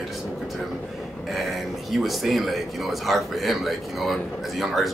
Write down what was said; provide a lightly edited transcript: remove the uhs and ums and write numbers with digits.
I just spoken to him, and he was saying, like, you know, it's hard for him, like, you know, as a young artist.